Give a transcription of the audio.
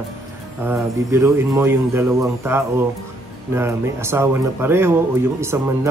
Bibiruin mo yung dalawang tao na may asawa na pareho o yung isa man.